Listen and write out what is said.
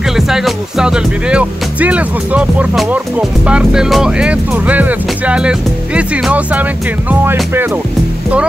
Que les haya gustado el video. Si les gustó, por favor, compártelo en tus redes sociales. Y si no, saben que no hay pedo.